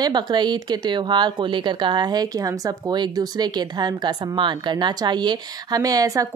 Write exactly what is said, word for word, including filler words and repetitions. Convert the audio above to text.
बकरीद के त्यौहार को लेकर कहा है कि हम सबको एक दूसरे के धर्म का सम्मान करना चाहिए। हमें ऐसा।